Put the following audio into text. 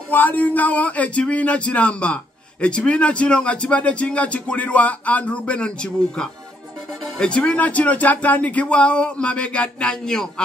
Walingawo ekibiina kiramba. Ekibiina kino nga kibadde kinga kikulirwa Andrew Benon Kibuuka. Ekibiina kino kyatandikibwawo mabega dda nnyo.